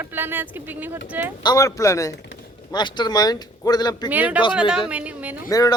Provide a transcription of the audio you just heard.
প্ল্যানে আজকে পিকনিক হচ্ছে। আমার প্ল্যানে মাস্টার মাইন্ড করে দিলাম পিকনিক 10 মেনুটা বলে দাও, মিনিটে। মেনু। মেনুটা।